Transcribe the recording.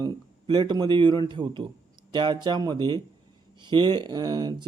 प्लेटमध्ये युरिन ठेवतो, त्याच्यामध्ये हे जे.